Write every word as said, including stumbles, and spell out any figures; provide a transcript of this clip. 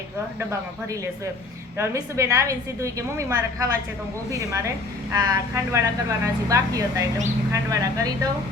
એક ડબ્બામાં ભરી લેશું એમ. તો મીસુબેન આવીને સીધું કે મમ્મી, મારે ખાવા છે. તો હું ઊભી રે, મારે આ ખાંડવાળા કરવાના હજી બાકી હતા, એટલે હું ખાંડવાળા કરી દઉં.